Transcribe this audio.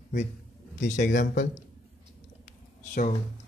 with this example. So